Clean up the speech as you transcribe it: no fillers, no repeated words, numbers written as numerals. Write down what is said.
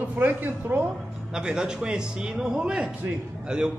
O Frank entrou. Na verdade, conheci no rolê. Sim. Aí eu